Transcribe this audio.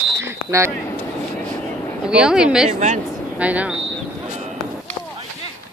No. We only missed. Rent. I know.